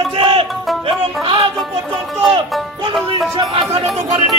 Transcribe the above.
এবং আজও পর্যন্ত কোনদিন সে মাথা নত করেনি।